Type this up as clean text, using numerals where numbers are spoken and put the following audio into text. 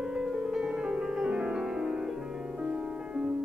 (no speech)